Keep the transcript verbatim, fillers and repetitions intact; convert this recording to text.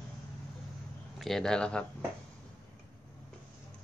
โอเคได้แล้วครับ